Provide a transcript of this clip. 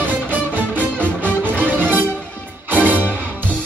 (no speech)